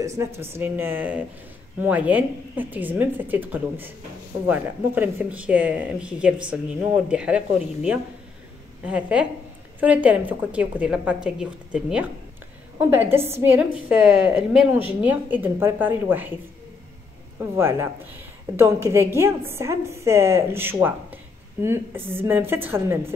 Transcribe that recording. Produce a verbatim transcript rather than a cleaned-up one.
سنات تبصلين moyennes تيزمم تتقلومت. Voilà، مقلم ثمك مكي كال بصلينو ور دي حريق ور يليا هذا. ثورة تارم ثوكا كي وكدي la pâte كي كنت دنيا، ومن بعد السميرم في ال mélange ني إذن préparer الوحيد. Voilà، donc ذاكي تسعمت le choix، زمرمت تخدممت.